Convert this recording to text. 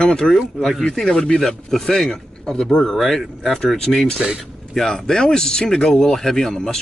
Coming through? Like, you think that would be the thing of the burger, right? After its namesake. Yeah, they always seem to go a little heavy on the mustard.